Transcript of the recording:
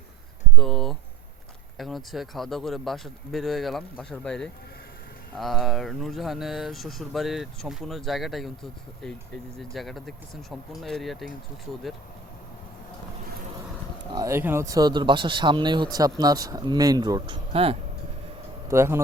তো এখন হচ্ছে খাওয়া দাওয়া করে বাসা বের হয়ে গেলাম বাসার বাইরে। আর নূরজাহানের শ্বশুর বাড়ির সম্পূর্ণ জায়গাটাই কিন্তু এই যে জায়গাটা দেখতেছেন সম্পূর্ণ এরিয়াটাই কিন্তু হচ্ছে ওদের। এখানে হচ্ছে ওদের বাসার সামনেই হচ্ছে আপনার মেইন রোড। হ্যাঁ, তো এখন।